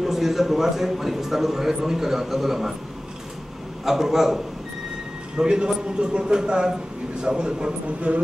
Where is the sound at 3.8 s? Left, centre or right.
Centre.